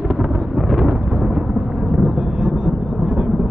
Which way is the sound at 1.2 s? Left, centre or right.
Centre.